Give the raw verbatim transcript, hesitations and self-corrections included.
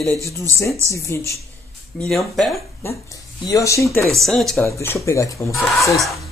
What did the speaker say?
Ele é de duzentos e vinte miliampere, né? E eu achei interessante, galera, deixa eu pegar aqui pra mostrar pra vocês.